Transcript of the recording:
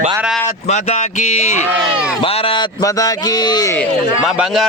భారత్ మాతాకి, భారత్ మాతాకి. మా బంగారు.